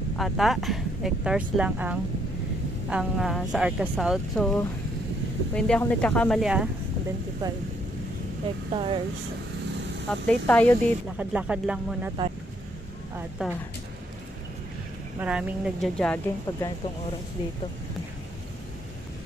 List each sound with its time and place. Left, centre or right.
0.2 s speech: centre
8.7 s speech: right
10.2 s speech: centre
11.1 s speech: centre
13.4 s speech: centre
15.1 s speech: centre